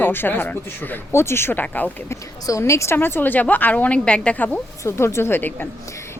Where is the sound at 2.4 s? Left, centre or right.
Left.